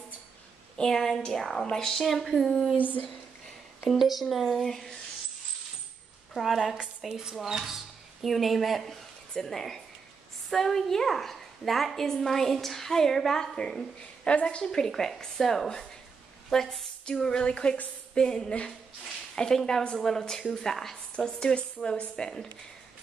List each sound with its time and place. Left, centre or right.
0.7 s a woman's voice: centre
2.8 s speech: left
3.9 s speech: centre
6.3 s a woman's voice: centre
14.2 s a sound: left
14.6 s a woman's voice: centre
17.0 s a sound: left
18.1 s a woman's voice: centre